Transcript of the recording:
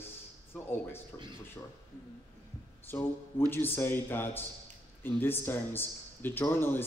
It's not always true, for sure. So would you say that in these terms, the journalist